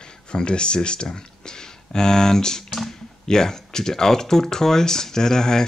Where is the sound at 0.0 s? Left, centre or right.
Left.